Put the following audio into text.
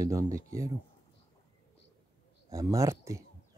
Donde quiero. A Marte.